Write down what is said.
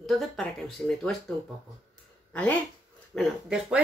Entonces, para que se me tueste un poco, ¿vale? Bueno, después.